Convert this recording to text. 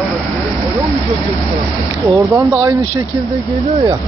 Oradan da aynı şekilde geliyor ya.